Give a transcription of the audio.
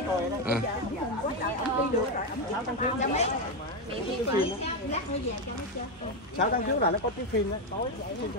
Ừ. 6 tháng trước là nó có chiếu phim đó, tối.